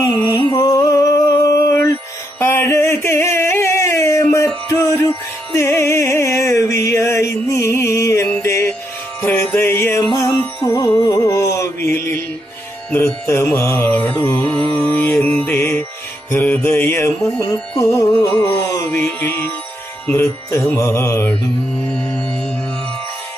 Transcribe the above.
അഴകേ മറ്റൊരു ദേവിയായി നീ എന്റെ ഹൃദയമാം കോവിലിൽ നൃത്തമാടൂ, എന്റെ ഹൃദയമാം കോവിലിൽ നൃത്തമാടൂ.